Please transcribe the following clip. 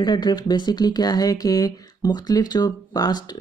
Drift basically क्या है कि मुख्तलिफ जो पास्ट।